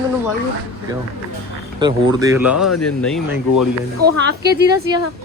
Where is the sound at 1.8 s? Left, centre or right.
Centre.